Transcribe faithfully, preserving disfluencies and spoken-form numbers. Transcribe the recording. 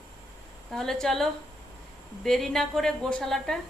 তাহলে চলো দেরি না করে গোশালাটা।